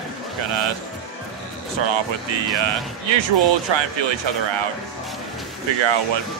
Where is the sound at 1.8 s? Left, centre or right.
Right.